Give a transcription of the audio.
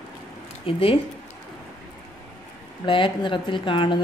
ഇത് ബ്ലാക്ക് നിറത്തിൽ കാണുന്ന.